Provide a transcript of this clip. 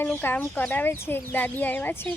એનું કામ કરાવે છે. એક દાદી આવ્યા છે.